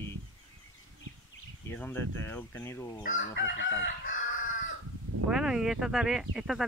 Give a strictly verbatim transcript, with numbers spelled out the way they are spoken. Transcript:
Y, y es donde te he obtenido los resultados. Bueno, y esta tarea, esta tarea.